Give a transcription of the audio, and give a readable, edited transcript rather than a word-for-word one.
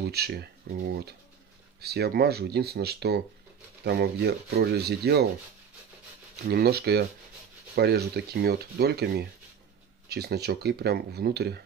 Лучшие. Вот. Все обмажу. Единственное, что там, где прорези делал, немножко я порежу такими вот дольками чесночок и прям внутрь.